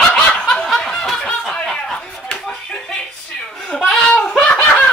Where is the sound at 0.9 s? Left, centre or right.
Centre.